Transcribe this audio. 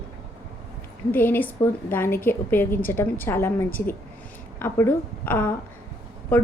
దేని స్పూన్ దానికే ఉపయోగించటం చాలా మంచిది. అప్పుడు ఆ.